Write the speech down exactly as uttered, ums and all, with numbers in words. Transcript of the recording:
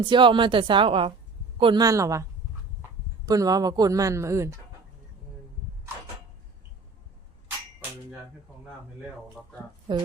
สิออกมาแต่เช้าเอาโกนมันเหรอวะ เพิ่นว่าว่าโกนมันมาอื่น ตอนยานให้ท้องน้ำให้แล้วแล้วก็ เออ